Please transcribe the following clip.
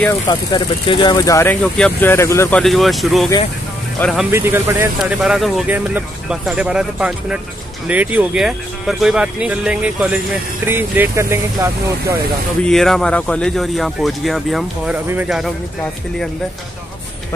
है। काफ़ी सारे बच्चे जो है वो जा रहे हैं क्योंकि अब जो है रेगुलर कॉलेज वो शुरू हो गए और हम भी निकल पड़े हैं। 12:30 तो हो गए, मतलब 12:30 से 5 मिनट लेट ही हो गया है, पर कोई बात नहीं, चल लेंगे कॉलेज में, फ्री लेट कर लेंगे क्लास में, और क्या होएगा। तो अभी ये रहा हमारा कॉलेज और यहाँ पहुँच गए अभी हम, और अभी मैं जा रहा हूँ अपनी क्लास के लिए अंदर।